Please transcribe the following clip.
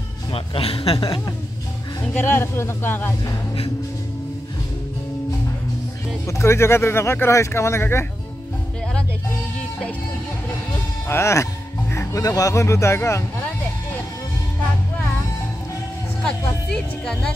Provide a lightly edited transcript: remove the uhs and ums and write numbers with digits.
Maak'a'. Ink'a' ra raj ru naq wanq aach'ina. Ut k'aru yookat re naq k'aru xk'amal nakak'e? Re aran te'xt'uyub' rib' ru. Ah, ut naq maajun ru taawanq. Aran te'k'iiq ru taawanq. Xqakwasi chi kana.